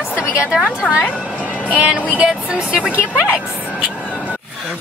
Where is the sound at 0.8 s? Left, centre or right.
Centre.